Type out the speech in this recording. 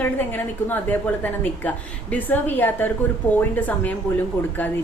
അടുത്ത് എങ്ങനെ നിൽക്കുന്നു അതേപോലെ തന്നെ നിൽക്കുക. ഡിസേർവ് ചെയ്യാത്തവർക്ക് ഒരു പോയിന്റ് സമയം പോലും കൊടുക്കാതിരിക്കുക.